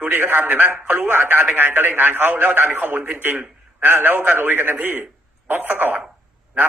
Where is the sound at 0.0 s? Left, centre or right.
Right.